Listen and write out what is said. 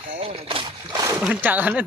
Uncakane.